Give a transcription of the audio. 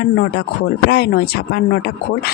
56টা খোল, প্রায় নয়, 56টা খোল।